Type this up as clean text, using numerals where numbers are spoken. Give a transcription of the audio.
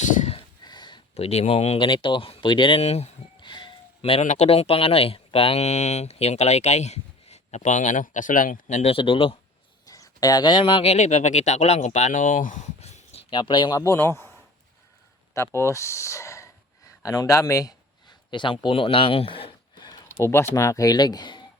Pwede mong ganito. Pwede rin, meron ako doong pang ano eh, pang yung kalaykay na pang ano, kaso lang nandun sa dulo. Kaya ganyan mga kahilig, papakita ko lang kung paano i-apply yung abono. Tapos anong dami sa isang puno ng ubas mga kahilig.